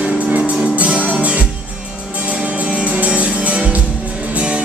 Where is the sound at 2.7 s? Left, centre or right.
Right.